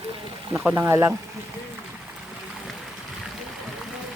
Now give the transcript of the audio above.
Nako na nga lang.